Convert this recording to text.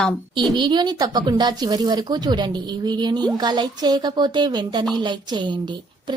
ఈ వీడియోని తప్పకుండా చివరి వరకు చూడండి. ఈ వీడియోని ఇంకా లైక్ చేయకపోతే వెంటనే లైక్ చేయండి.